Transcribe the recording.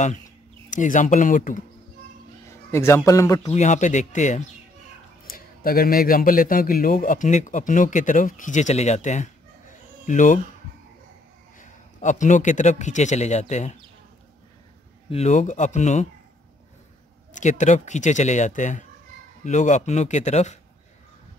Example number 2, example number 2 यहाँ पे देखते हैं। तो अगर मैं एग्जांपल लेता हूँ कि लोग अपने अपनों के तरफ खींचे चले जाते हैं, लोग अपनों के तरफ खींचे चले जाते हैं, लोग अपनों के तरफ खींचे चले जाते हैं, लोग अपनों के तरफ।